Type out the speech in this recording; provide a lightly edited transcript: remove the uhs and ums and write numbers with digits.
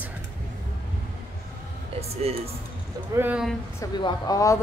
This is the room. So we walk all the